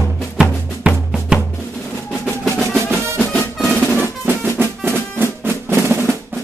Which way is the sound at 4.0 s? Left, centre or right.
Right.